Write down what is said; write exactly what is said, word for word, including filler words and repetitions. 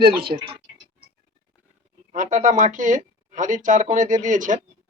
দিয়ে দিচ্ছে। আটাটা মাখিয়ে হাঁড়ির চার কোণে দিয়ে দিয়েছে।